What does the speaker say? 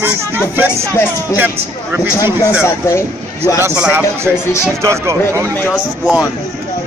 The first best plate. The champions are there. You have the So that's all I have to say. second trophy. It's just God. Just one.